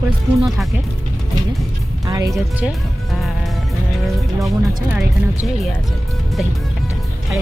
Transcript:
করে স্পুনও থাকে, এই যে। আর এই যে হচ্ছে লবণ আছে, আর এখানে হচ্ছে ইয়ে আছে দহি একটা। আর।